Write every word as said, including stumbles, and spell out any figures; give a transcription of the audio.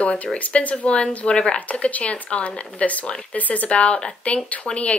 Going through expensive ones, whatever. I took a chance on this one. This is about, I think, twenty-eight.